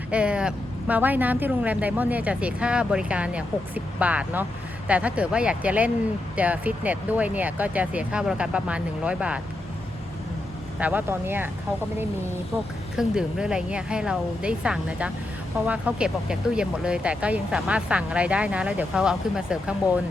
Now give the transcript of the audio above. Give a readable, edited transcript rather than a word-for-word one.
มาว่ายน้ำที่โรงแรมไดมอนด์เนี่ยจะเสียค่าบริการเนี่ย60 บาทเนาะแต่ถ้าเกิดว่าอยากจะเล่นจะฟิตเนสด้วยเนี่ยก็จะเสียค่าบริการประมาณ 100 บาท แต่ว่าตอนเนี้ยเขาก็ไม่ได้มีพวกเครื่องดื่มหรืออะไรเงี้ยให้เราได้สั่งนะจ๊ะ เพราะว่าเขาเก็บออกจากตู้เย็นหมดเลย แต่ก็ยังสามารถสั่งอะไรได้นะ แล้วเดี๋ยวเขาเอาขึ้นมาเสิร์ฟข้างบน